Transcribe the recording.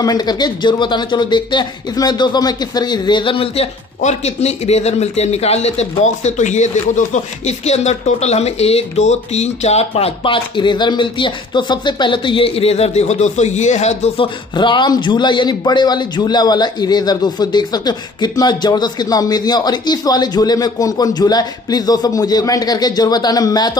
Comment करके जरूर बताना। चलो देखते हैं इसमें दोस्तों हमें किस तरह की इरेजर मिलती है और कितनी इरेजर मिलती है। निकाल लेते हैं बॉक्स से। तो ये देखो दोस्तों, इसके अंदर टोटल हमें 1 2 3 4 5 5 इरेजर मिलती है। तो सबसे पहले तो ये इरेजर देखो दोस्तों, ये है दोस्तों राम झूला, यानी बड़े वाले झूला वाला इरेजर। दोस्तों देख सकते हो कितना जबरदस्त, कितना अमेजिंग है। और इस वाले झूले में कौन कौन झूला है प्लीज दोस्तों मुझे कमेंट करके जरूर बताना। मैं तो